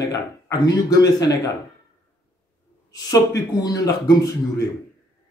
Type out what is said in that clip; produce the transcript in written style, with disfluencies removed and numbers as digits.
Sénégal ak ni ñu gëmee Sénégal, soppikuwuñu ndax gëm suñu réew.